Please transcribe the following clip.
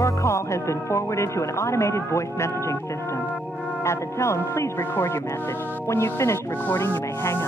Your call has been forwarded to an automated voice messaging system. At the tone, please record your message. When you've finished recording, you may hang up.